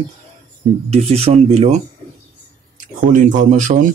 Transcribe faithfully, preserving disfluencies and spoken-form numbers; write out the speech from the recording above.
Description below full information.